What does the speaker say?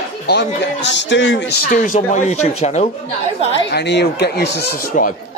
Stu's on my YouTube channel. No, right. And he'll get you to subscribe.